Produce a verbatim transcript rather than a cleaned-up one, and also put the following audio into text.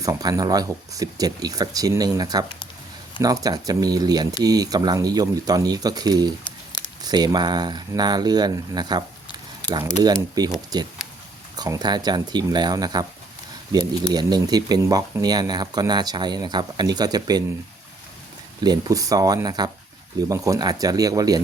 สองพันห้าร้อยหกสิบเจ็ด อีกสักชิ้นหนึ่งนะครับ นอกจากจะมีเหรียญที่กำลังนิยมอยู่ตอนนี้ก็คือ เสมาหน้าเลื่อนนะครับ หลังเลื่อนปี หกเจ็ด ของท่านอาจารย์ทิมแล้วนะครับ เหรียญอีกเหรียญหนึ่งที่เป็นบล็อกเนี่ยนะครับ ก็น่าใช้นะครับ อันนี้ก็จะเป็นเหรียญพุทธซ้อนนะครับ หรือบางคนอาจจะเรียกว่าเหรียญ